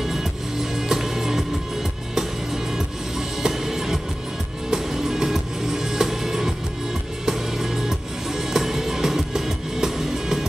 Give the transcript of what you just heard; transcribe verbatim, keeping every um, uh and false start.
(no speech)